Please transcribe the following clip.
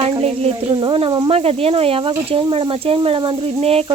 ಬಾಂಡ್ಲಿಗಳಿದ್ರು ನಮ್ಮಮ್ಮಗೆ ಅದೇನೋ ಯಾವಾಗೂ ಚೇಂಜ್ ಮಾಡಮ್ಮ ಚೇಂಜ್ ಮಾಡಮ್ಮ ಅಂದ್ರು ಇದನ್ನೇ.